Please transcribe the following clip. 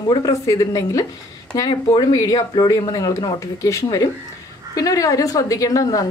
കൂടി പ്രസ് ചെയ്തിട്ടുണ്ടെങ്കിൽ ഞാൻ എപ്പോഴും വീഡിയോ അപ്ലോഡ് ചെയ്യുമ്പോൾ നിങ്ങൾക്ക് നോട്ടിഫിക്കേഷൻ വരും. പിന്നെ ഒരു കാര്യം ശ്രദ്ധിക്കേണ്ടത് എന്താണെന്ന്